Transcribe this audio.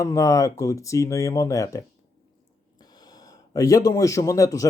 Колекційної монети. Я думаю, що монет уже